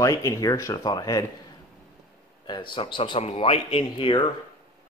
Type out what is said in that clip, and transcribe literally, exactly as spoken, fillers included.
Light in here. Should have thought ahead. Uh, some, some, some light in here.